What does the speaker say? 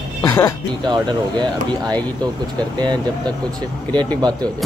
का ऑर्डर हो गया, अभी आएगी तो कुछ करते हैं, जब तक कुछ क्रिएटिव बातें हो जाए।